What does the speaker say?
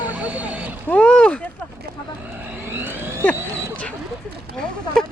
오! 됐어, 이제 가봐.